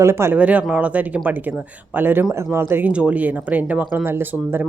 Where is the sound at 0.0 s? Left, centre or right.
Right.